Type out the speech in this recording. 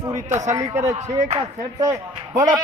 पूरी तसल्ली करे। 6 का सेट है, बड़ा।